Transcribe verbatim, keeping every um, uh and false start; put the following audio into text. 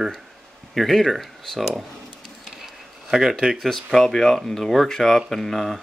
Your heater. So I gotta take this probably out into the workshop and uh,